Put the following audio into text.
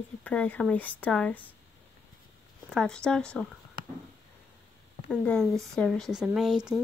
You can put like how many stars. 5 stars. So, and then the service is amazing.